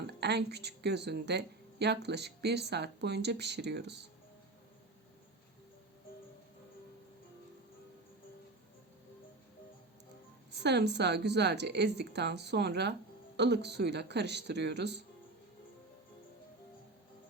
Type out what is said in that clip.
En küçük gözünde yaklaşık 1 saat boyunca pişiriyoruz. Sarımsağı güzelce ezdikten sonra ılık suyla karıştırıyoruz.